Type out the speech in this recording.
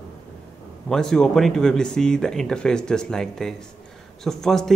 Once you open it, you will see the interface just like this. So first thing